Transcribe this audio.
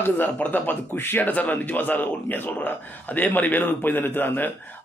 Sir. படத்தை பார்த்து குஷியான sir, நான் நிஜமாக சார் உண்மையாக சொல்கிறேன். அதே மாதிரி வேலூருக்கு போய் நிறுத்துறாங்க.